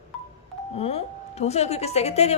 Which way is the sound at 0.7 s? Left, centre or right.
Centre.